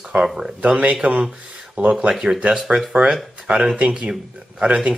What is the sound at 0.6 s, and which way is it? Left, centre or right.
Speech, right.